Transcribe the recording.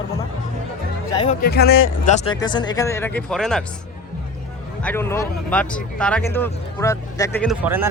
পারবো না। যাই হোক, এখানে জাস্ট দেখতেছেন, এখানে এরা কি foreigners? I don't know, but তারা কিন্তু পুরো দেখতে কিন্তু ফরেনার।